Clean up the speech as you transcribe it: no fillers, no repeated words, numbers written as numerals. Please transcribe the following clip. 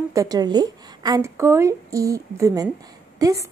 Katterle and Carl E. Wieman. This